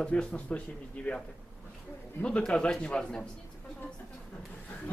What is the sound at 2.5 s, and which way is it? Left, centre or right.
Speech, centre.